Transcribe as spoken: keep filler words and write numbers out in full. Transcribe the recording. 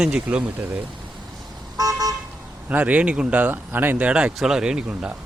அஞ்சு கிலோமீட்டரு. ஆனால் ரேணிகுண்டா தான். ஆனால் இந்த இடம் ஆக்சுவலாக ரேணிகுண்டா.